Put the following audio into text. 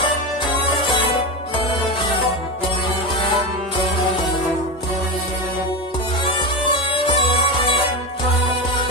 (no speech)